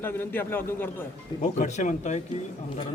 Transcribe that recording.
विनंती आपल्या माध्यमातून करतोय. भाऊ, खडसे म्हणताय की आमदारांना.